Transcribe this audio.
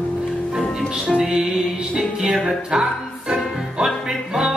Wenn im Schnee die Tiere tanzen und mit